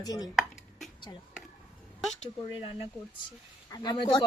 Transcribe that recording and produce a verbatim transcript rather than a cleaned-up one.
ভেজে নিই, চলো। কষ্ট করে রান্না করছি। আমরা তো।